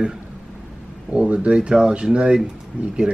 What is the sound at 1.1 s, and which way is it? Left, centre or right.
Speech, right.